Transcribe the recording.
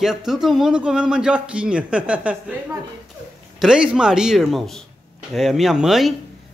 Que é todo mundo comendo mandioquinha. Três Maria. Três Maria, irmãos. É a minha mãe,